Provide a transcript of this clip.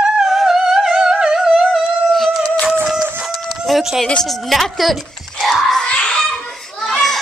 Okay, this is not good.